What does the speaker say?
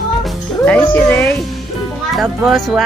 Ay, si Ray. Tapos,